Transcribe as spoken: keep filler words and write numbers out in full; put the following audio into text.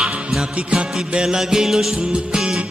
নাতি খাতি বেলা গেল সুতি।